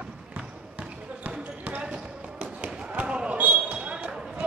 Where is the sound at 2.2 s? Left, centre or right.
Right.